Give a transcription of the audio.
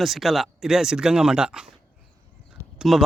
ಸಿಕ್ಕಲ್ಲ. ಇದೇ ಸಿದ್ಧಗಂಗಾ ಮಠ. ತುಂಬ.